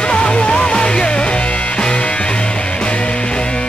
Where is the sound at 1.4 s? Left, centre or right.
Left.